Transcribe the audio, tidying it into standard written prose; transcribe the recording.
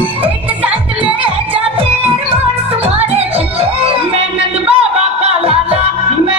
एक डांट ले जाते मोर तुम्हारे छल्ले। मैं नंद बाबा का लाला, मैं।